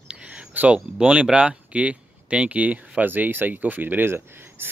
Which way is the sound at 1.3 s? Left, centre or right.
Right.